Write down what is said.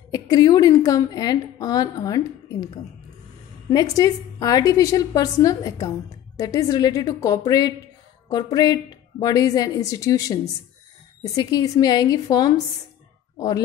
Accrued income and unearned income. Next is artificial personal account, that is related to corporate bodies and institutions. जैसे कि इसमें आएंगी firms और।